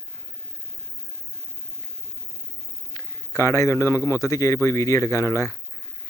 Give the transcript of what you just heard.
കാടായതുകൊണ്ട് നമുക്ക് മൊത്തത്തിൽ കയറിപ്പോയി വീഡിയോ എടുക്കാനുള്ള.